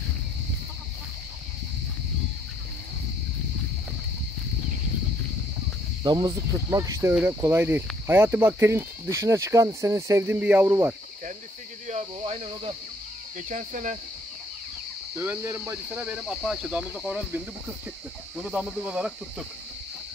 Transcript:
Damızlık tutmak işte öyle kolay değil. Hayatı bak, telin dışına çıkan senin sevdiğin bir yavru var. Kendisi gidiyor abi o. Aynen o da. Geçen sene dövenlerin bacısına benim Apache damızlık horoz bindi. Bu kız çıktı. Bunu damızlık olarak tuttuk.